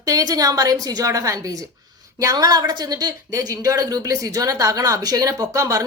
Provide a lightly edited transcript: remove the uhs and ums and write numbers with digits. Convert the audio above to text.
പ്രത്യേകിച്ച് ഞാൻ പറയും സിജോയുടെ ഫാൻ പേജ്. ഞങ്ങൾ അവിടെ ചെന്നിട്ട് ദേ ജിന്റോയുടെ ഗ്രൂപ്പിൽ സിജോനെ താക്കണം, അഭിഷേകിനെ പൊക്കാൻ പറഞ്ഞു.